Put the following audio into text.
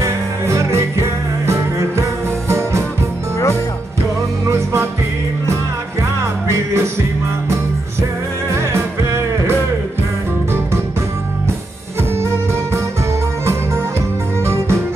Έρχεται κι ο νους μ' απ' την αγάπη δεν συμμαζεύεται.